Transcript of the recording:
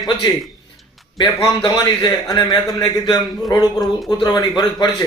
પછી બેફામ થવાની છે અને મેં તમને કીધું એમ રોડ ઉપર ઉતરવાની ફરજ પડશે.